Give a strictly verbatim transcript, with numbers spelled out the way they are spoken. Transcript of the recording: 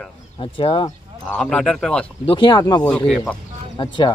अच्छा। हाँ, हम ना डरते बस। दुखी आत्मा बोल रही है। अच्छा।